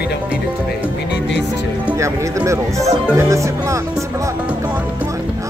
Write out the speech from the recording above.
We don't need it to be. We need these two. Yeah, we need the middles. And the super lot, super lot. Come on, come on.